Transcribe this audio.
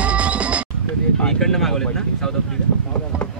इकडनं मागवलेत ना south Africa.